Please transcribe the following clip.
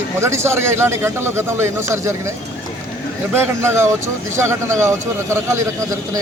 మొదటిసారిగా ఇలాంటి ఘటనలు గతంలో ఎన్నోసార్లు జరిగినాయి. నిర్భయ ఘటన కావచ్చు, దిశ ఘటన కావచ్చు, రకరకాల ఈ రకంగా జరుగుతున్నాయి.